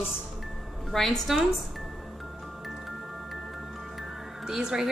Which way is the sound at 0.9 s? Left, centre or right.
Centre.